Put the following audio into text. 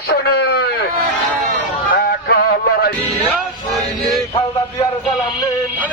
এক লড়াই। খালেদা জিয়ার সালাম নিন।